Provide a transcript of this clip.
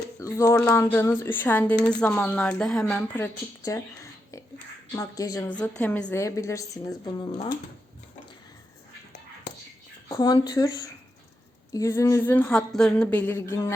Zorlandığınız, üşendiğiniz zamanlarda hemen pratikçe makyajınızı temizleyebilirsiniz bununla. Kontür yüzünüzün hatlarını belirginleştirir.